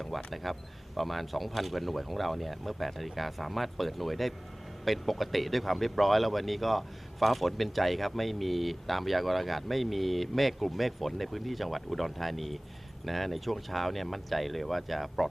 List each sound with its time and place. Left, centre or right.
0.1 s speech: centre